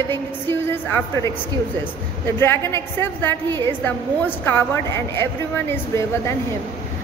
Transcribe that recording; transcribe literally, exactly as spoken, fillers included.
Giving excuses after excuses. The dragon accepts that he is the most coward and everyone is braver than him.